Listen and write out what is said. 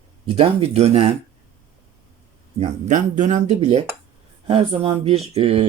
Giden bir dönem, yani giden dönemde bile her zaman bir